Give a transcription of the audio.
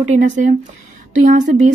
Monotonous है, तो यहाँ से बेस।